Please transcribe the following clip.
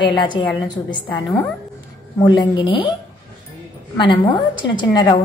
ఎలా చేయాలని చూపిస్తాను. ముల్లంగిని మనము చిన్న చిన్న రౌండ్.